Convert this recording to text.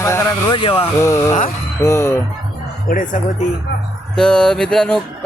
बाजारात रोज येवा. हो. पुढे सगोती. तर मित्रांनो.